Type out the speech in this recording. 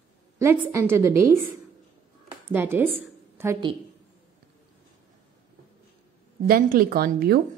Let's enter the days, that is 30. Then click on View.